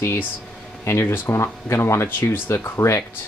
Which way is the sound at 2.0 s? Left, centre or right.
Left.